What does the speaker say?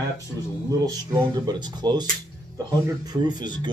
Perhaps it was a little stronger, but it's close. The 100 proof is good.